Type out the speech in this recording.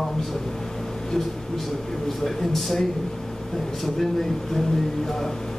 And just it was an insane thing. So then the